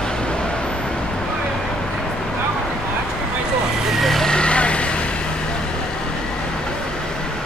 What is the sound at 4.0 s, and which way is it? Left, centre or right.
Vehicle, centre.